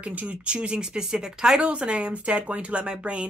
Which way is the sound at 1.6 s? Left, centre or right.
Right.